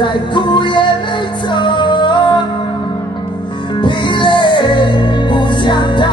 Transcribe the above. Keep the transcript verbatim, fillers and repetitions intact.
再哭也没错，疲累不想。